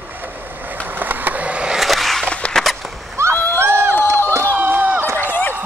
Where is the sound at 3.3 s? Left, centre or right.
Left.